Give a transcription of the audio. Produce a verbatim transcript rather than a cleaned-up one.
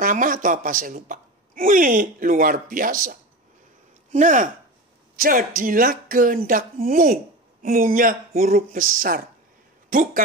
Rama atau apa saya lupa. Wih, luar biasa. Nah, jadilah kehendakmu, munya huruf besar. Bukan.